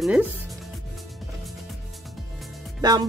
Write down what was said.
Ben